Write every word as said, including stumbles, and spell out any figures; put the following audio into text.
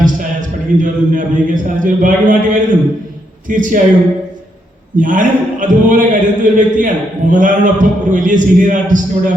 ആർട്ടിസ്റ്റായ സ്ഫടികം ജോർജിനെ അഭിനയിക്കാൻ സാധിച്ചൊരു ഭാഗ്യമായിട്ട് കരുതുന്നു. തീർച്ചയായും ഞാനും അതുപോലെ കരുതുന്ന ഒരു വ്യക്തിയാണ്. മോഹൻലാലിനോടൊപ്പം ഒരു വലിയ സീനിയർ ആർട്ടിസ്റ്റിനോട്.